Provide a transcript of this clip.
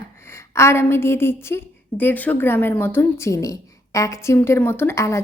আর আমি দিয়ে দিচ্ছি 150 গ্রামের মতন চিনি, এক চিমটের মতন এলাচ।